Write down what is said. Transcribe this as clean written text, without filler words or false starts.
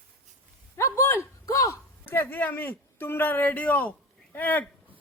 রব্বুল গো। আমি, তোমরা রেডি হও। এক।